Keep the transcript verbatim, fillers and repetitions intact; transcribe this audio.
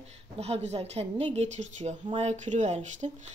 Daha güzel kendine getirtiyor. Maya kürü vermiştim.